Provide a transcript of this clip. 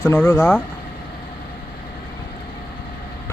ကျွန်တော်တို့က။